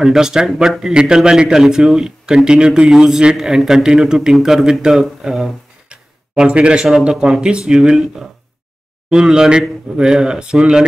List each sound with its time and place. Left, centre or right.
0.0 s speech: centre
5.9 s a sound: centre
7.2 s speech: centre